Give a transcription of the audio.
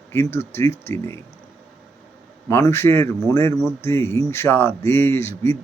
কিন্তু তৃপ্তি নেই। মানুষের মনের মধ্যে হিংসা, দ্বেষ,